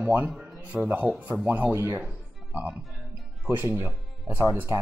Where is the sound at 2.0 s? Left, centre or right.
Centre.